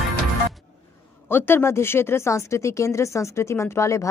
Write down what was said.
उत्तर मध्य क्षेत्र सांस्कृतिक केंद्र संस्कृति मंत्रालय।